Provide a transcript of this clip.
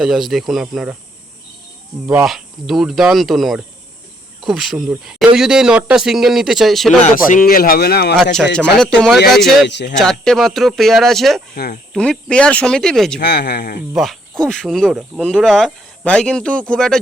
Just দেখুন আপনারা, বাহ দুর্দান্ত নর, খুব সুন্দর। কেউ যদি এই নটটা সিঙ্গেল নিতে চায় সেটাও তো পারে। সিঙ্গেল হবে না আমার কাছে। আচ্ছা আচ্ছা, মানে তোমার চারটে পেয়ারই কাছে রয়েছে, হ্যাঁ। চারটে মাত্র পেয়ার আছে, হ্যাঁ। তুমি পেয়ার সমেতই বেচবে। হ্যাঁ হ্যাঁ হ্যাঁ। বাহ খুব সুন্দর। বন্ধুরা, ভাই কিন্তু খুব একটা।